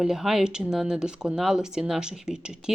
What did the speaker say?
Наполягаючи на недосконалості наших відчуттів.